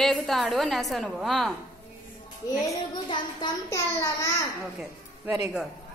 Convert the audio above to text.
రేగుతాడు నెసనువు. ఏనుగు దంతం తెల్లన. Okay, very good.